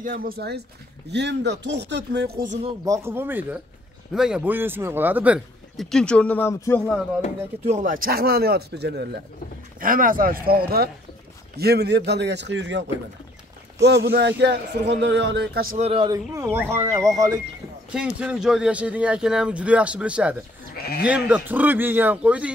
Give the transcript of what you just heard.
Degan bo'lsangiz, yemda to'xtatmay qo'zini boqib bo'lmaydi. Nimaga bo'yi o'smay qoladi? Bir. Ikkinchi o'rinda mana bu tuyoqlarni oling aka, tuyoqlar chaqlanib yotibdi jonivorlar. Hammasi shu tog'da yemini yeb dalaga chiqib yurgan qo'y mana. Va buni aka Surxondaryolik, Qashqadaryolik, vohalik, kengchilik joyda yashaydigan akalarimiz juda yaxshi bilishadi. Yemda turib yegan qo'yni.